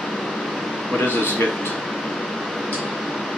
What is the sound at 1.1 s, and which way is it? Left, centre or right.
Speech, left.